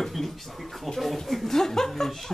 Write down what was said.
Больничный клоун.